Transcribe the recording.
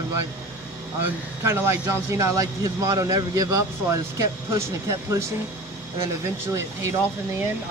I'm kind of like John Cena. I liked his motto, never give up. So I just kept pushing and kept pushing, and then eventually it paid off in the end.